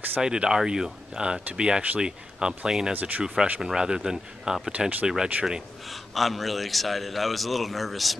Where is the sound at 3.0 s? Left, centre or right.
Right.